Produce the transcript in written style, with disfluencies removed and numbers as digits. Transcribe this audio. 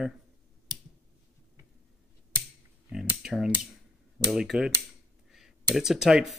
And it turns really good. But it's a tight